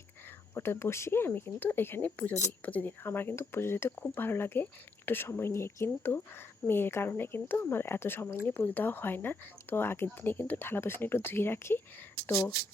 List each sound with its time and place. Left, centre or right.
0.5 s speech: left
8.4 s speech: left